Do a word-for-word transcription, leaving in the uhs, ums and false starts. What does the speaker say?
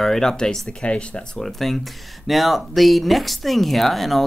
It updates the cache, that sort of thing. Now, the next thing here, and I'll